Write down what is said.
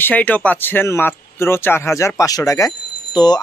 শাড়িটাও পাচ্ছেন মাত্র 4500 টাকায়। তো।